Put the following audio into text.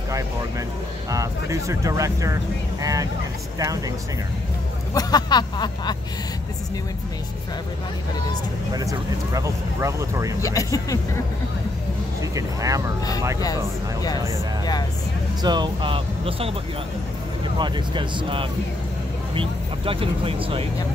Skye Borgman, producer, director, and an astounding singer. This is new information for everybody, but it is true. But it's revelatory information. Yeah. She can hammer a microphone, I'll tell you that. Yes. So let's talk about your projects, because I mean, Abducted in Plain Sight. Yep.